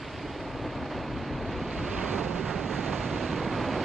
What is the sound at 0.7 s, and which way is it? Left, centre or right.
Vehicle, centre.